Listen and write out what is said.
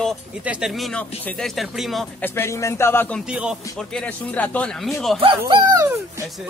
Y te extermino, soy Dexter primo, experimentaba contigo porque eres un ratón, amigo.